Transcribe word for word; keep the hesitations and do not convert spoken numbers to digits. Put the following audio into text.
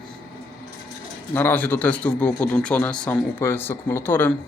Na razie do testów było podłączone sam U P S z akumulatorem.